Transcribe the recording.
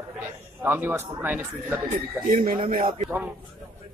खड़े। रामनिवास कोकना NSU जिलाध्यक्ष बीकानेर। 3 महीने में आप तो हम।